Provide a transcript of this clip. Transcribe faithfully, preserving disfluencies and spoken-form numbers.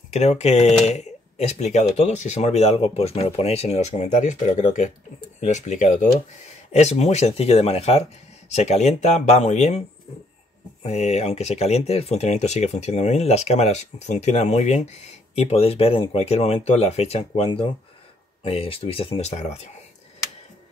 Creo que he explicado todo. Si se me olvida algo, pues me lo ponéis en los comentarios, pero creo que lo he explicado todo. Es muy sencillo de manejar, se calienta, va muy bien. Eh, aunque se caliente, el funcionamiento sigue funcionando muy bien, las cámaras funcionan muy bien y podéis ver en cualquier momento la fecha cuando eh, estuviste haciendo esta grabación.